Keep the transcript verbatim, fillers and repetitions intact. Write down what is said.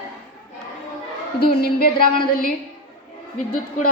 ಇದು ನಿಂಬೆ ದ್ರಾವಣದಲ್ಲಿ ವಿದ್ಯುತ್ ಕೂಡ.